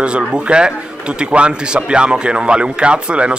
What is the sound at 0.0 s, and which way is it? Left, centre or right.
A man's voice, centre.